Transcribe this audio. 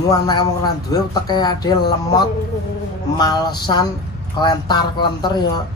Anak wong ora duwe uteke ade lemot, malesan, klentar-klenter ya.